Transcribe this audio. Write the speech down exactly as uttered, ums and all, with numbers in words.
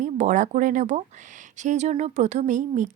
বড়া করে নেব। সেই জন্য প্রথমেই।